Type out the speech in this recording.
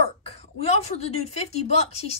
We offered the dude $50. He